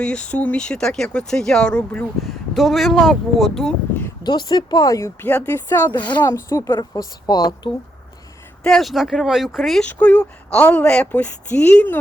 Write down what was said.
Суміші, так як оце я роблю, долила воду, досипаю 50 грам суперфосфату, теж накриваю кришкою, але постійно.